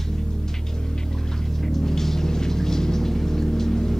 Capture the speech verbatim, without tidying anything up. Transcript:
(no speech)